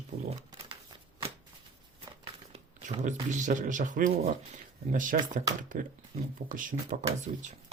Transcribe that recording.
Було. Чогось більш жахливого, на щастя, карти, ну, поки що не показують.